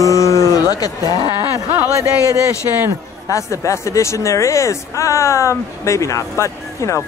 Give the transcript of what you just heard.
Ooh, look at that. Holiday edition. That's the best edition there is. Maybe not, but, you know,